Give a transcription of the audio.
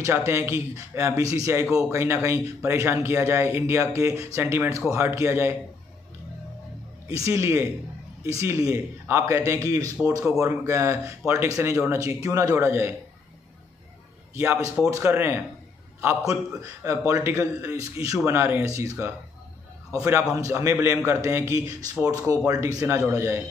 चाहते हैं कि बीसीसीआई को कहीं ना कहीं परेशान किया जाए, इंडिया के सेंटिमेंट्स को हर्ट किया जाए। इसीलिए आप कहते हैं कि स्पोर्ट्स को गवर्नमेंट पॉलिटिक्स से नहीं जोड़ना चाहिए। क्यों ना जोड़ा जाए? ये आप स्पोर्ट्स कर रहे हैं, आप खुद पॉलिटिकल इशू बना रहे हैं इस चीज़ का, और फिर आप हमें ब्लेम करते हैं कि स्पोर्ट्स को पॉलिटिक्स से ना जोड़ा जाए।